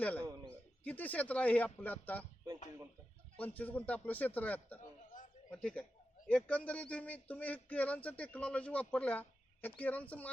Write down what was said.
आहे. हो, निघालं. किती क्षेत्र आहे हे आपलं आता? 25 गुंठ. 25 गुंठ आपलं क्षेत्र आहे आता. मग ठीक आहे. एकंदरीत तुम्ही हे केरनचं टेक्नॉलॉजी वापरल्या, ह्या केरनचं.